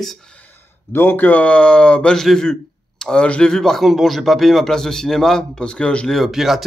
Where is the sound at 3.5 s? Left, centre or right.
Centre.